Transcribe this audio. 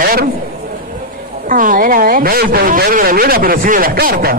A ver. A ver, a ver. No del poder de la luna, pero sí de las cartas.